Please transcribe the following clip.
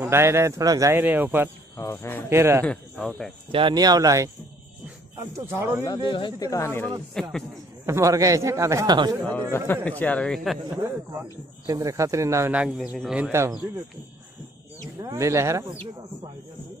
Di di थोड़ा जाई रे ऊपर। फिर क्या नहीं आवला है। तो झाड़ो नहीं ले ते कहानी रही। मर गए छे का। चार तेंद्र खतरी नाम नाक दे हिंता हो। दिले हेरा।